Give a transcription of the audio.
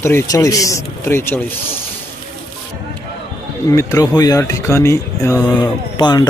43, 43. मित्र हो, या ठिकाणी पांढरा.